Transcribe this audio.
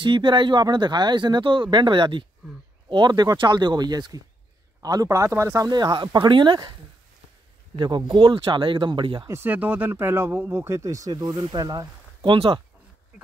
CP राई जो आपने दिखाया इसने तो बैंड बजा दी। और देखो चाल देखो भैया इसकी, आलू पड़ा है तुम्हारे सामने, पकड़िए ना, देखो गोल चाल है एकदम बढ़िया। इससे 2 दिन पहला वो खेत, इससे 2 दिन पहला है। कौन सा?